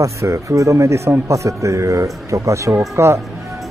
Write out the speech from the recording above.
Food Medicine Pass という許可証か、